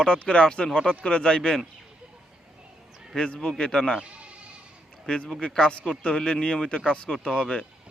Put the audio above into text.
হঠাৎ করে আসছেন, হঠাৎ করে যাইবেন। ফেসবুক এটা না। ফেসবুকে কাজ করতে হলে নিয়মিত কাজ করতে হবে।